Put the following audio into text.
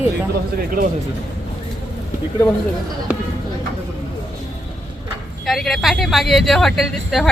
इकडे बसायचं का इकडे बसायचं? इकडे बसायचं का? तर इकडे पाठीमागे जे हॉटेल दिसतंय.